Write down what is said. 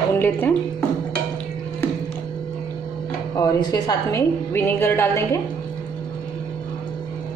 भून लेते हैं और इसके साथ में विनेगर डाल देंगे।